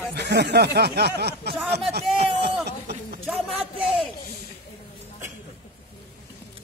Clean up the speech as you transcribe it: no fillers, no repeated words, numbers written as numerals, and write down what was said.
Ciao Matteo! Ciao Matte!